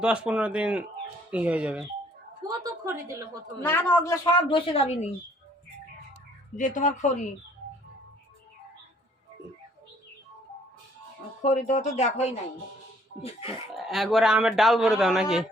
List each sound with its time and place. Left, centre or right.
0.0 s speech: centre
2.5 s a sound: centre
3.6 s a woman's voice: centre; by 5.0 s left
6.6 s speech: left
11.4 s a woman's voice: left
13.7 s speech: centre